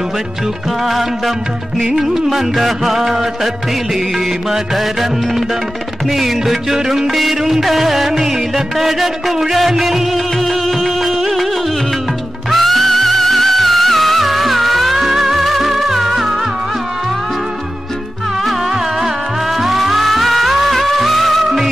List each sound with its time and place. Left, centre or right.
0.8 s music: centre
6.0 s music: centre
12.4 s music: centre
19.5 s music: centre